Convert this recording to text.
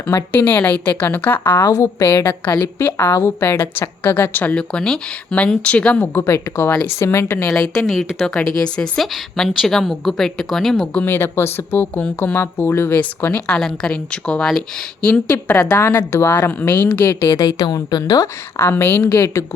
మట్టి నేల అయితే కనుక ఆవు పేడ కలిపి ఆవు పేడ చక్కగా చల్లుకొని మంచిగా ముగ్గు పెట్టుకోవాలి. సిమెంట్ నేల అయితే నీటితో కడిగేసేసి మంచిగా ముగ్గు పెట్టుకొని ముగ్గు మీద పసుపు, కుంకుమ, పూలు వేసుకొని అలంకరించుకోవాలి. ఇంటి ప్రధాన ద్వారం మెయిన్ గేట్ ఏదైతే ఉంటుందో ఆ మెయిన్ గేటు.